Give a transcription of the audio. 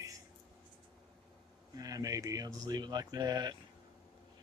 Maybe I'll just leave it like that.